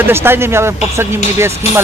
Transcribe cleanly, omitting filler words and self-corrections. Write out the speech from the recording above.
Steiny miałem w poprzednim niebieskim, ale